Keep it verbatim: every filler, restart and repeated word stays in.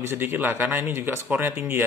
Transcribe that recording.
Sedikit lah, karena ini juga skornya tinggi ya.